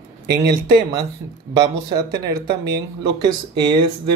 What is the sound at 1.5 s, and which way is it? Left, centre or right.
Speech, centre.